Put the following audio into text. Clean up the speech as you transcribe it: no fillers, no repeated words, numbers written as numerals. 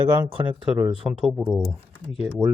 빨간 커넥터를 손톱으로 이게 원래.